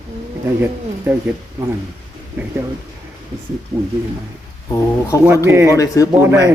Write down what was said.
เจ้าเฮ็ดว่างั้น เจ้าไปซื้อปูนซื้อหยังมาให้ โอ้ เขาถูก เขาเลยซื้อปูนมา บ่ได้